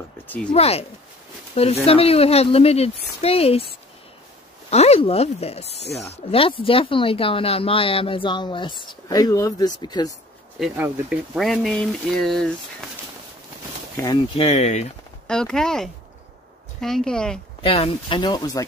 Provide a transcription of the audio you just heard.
It's easy. Right. But if somebody who had limited space, I love this. Yeah. That's definitely going on my Amazon list. I love this because the brand name is Pankay. Okay. Pankay. And I know it was like